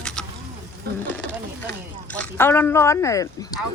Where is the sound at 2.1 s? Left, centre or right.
Centre.